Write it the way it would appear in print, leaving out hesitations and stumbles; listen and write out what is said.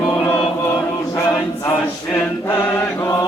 Królowo Różańca Świętego.